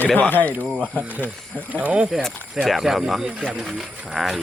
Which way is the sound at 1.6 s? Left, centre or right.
Right.